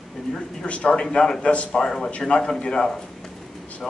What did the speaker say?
then you're starting down a death spiral that you're not going to get out of. So.